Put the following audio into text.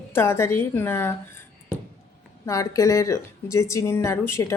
তাড়াতাড়ি নারকেলের যে চিনির নাড়ু সেটা।